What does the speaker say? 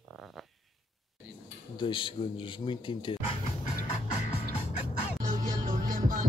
2 segundos, muito intenso.